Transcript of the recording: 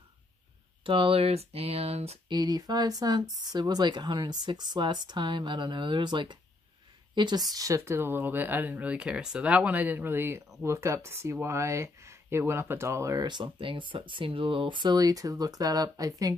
$1.85. It was like 106 last time. I don't know. There was like, it just shifted a little bit. I didn't really care. So that one I didn't really look up to see why it went up a dollar or something. So it seemed a little silly to look that up. I think.